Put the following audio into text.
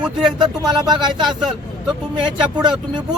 उद्रेक जर तुम्हाला बघायचा असेल तर तुम्ही ह्याच्या पुढे तुम्ही.